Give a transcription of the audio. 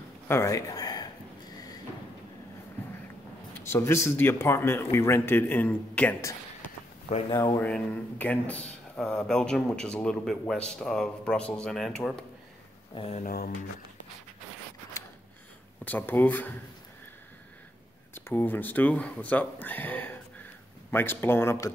All right. So this is the apartment we rented in Ghent. Right now we're in Ghent, Belgium, which is a little bit west of Brussels and Antwerp. And what's up, Poov? It's Poov and Stu. What's up? Mike's blowing up the